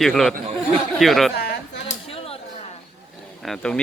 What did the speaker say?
คิวรถ คิวรถ ตรงนี้